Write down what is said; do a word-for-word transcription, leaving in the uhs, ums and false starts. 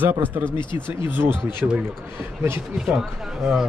Запросто разместится и взрослый человек. Значит, итак,